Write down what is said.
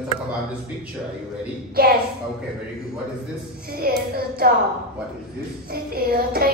Talk about this picture. Are you ready? Yes. Okay, very good. What is this? This is a door. What is this? This is a table.